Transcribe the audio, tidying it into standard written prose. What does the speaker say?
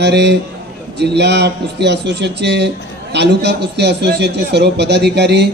जिल्हा कुस्ती असोसिएशनचे, तालुका कुस्ती असोसिएशनचे सर्व पदाधिकारी.